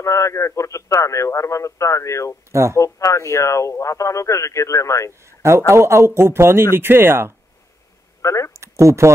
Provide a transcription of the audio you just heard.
گرجستانێ و ئەرمەنستانێ و ئۆکرانیا و هەتانۆکە ژگێت لێ ماین. ئەو قوپانی لەکوێیە؟ بەلێ؟